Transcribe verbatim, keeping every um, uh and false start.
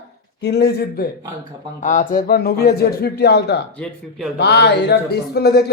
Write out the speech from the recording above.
কিনলেই জিতবে। পাংখা পাংখা। আচ্ছা, এরপর Nubia Z fifty ultra. Z fifty. ভাই, এটা ডিসপ্লে দেখলে।